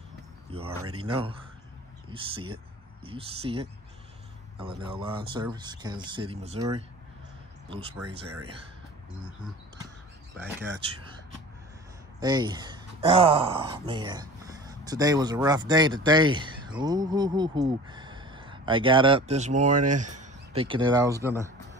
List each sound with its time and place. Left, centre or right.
0.5 s speech: centre
8.0 s speech: right
10.3 s speech: centre
12.2 s speech: centre